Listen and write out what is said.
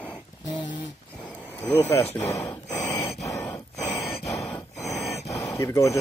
A little faster, man. Keep it going just.